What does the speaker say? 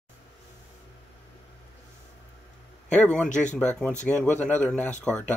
Hey everyone, Jason back once again with another NASCAR.